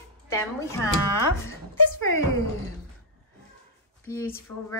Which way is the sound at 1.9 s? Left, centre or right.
Left.